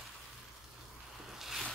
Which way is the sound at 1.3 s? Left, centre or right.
Centre.